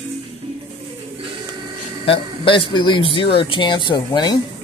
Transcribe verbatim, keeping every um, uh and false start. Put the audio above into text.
That basically leaves zero chance of winning.